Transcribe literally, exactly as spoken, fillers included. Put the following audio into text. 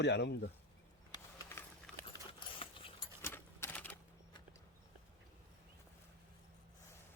안 옵니다.